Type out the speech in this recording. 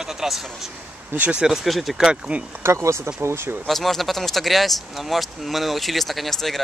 Этот раз хороший. Ничего себе, расскажите, как у вас это получилось? Возможно, потому что грязь, но, может, мы научились наконец-то играть.